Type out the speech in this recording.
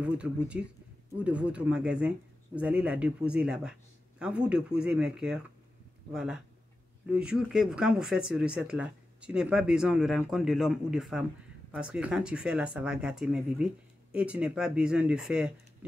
Votre boutique ou de votre magasin, vous allez la déposer là-bas. Quand vous déposez, mes cœurs, voilà. Le jour que quand vous faites cette recette-là, tu n'as pas besoin de rencontre de l'homme ou de femme parce que quand tu fais là, ça va gâter mes bébés. Et tu n'as pas besoin de faire.